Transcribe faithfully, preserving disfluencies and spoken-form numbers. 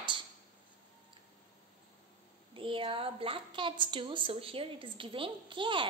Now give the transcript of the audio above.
There are black cats too, so here it is given cat.